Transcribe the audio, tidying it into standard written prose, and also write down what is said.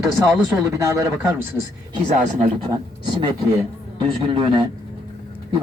Sağlı sollu binalara bakar mısınız? Hizasına lütfen, simetriye, düzgünlüğüne.